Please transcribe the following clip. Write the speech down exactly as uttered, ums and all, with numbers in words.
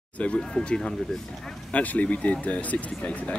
So fourteen hundred. Actually, we did uh, sixty K today.